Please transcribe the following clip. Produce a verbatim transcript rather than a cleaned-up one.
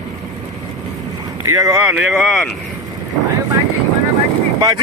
Iya kawan, iya kawan. Ayo Pak Haji, gimana Pak Haji? Pak Haji.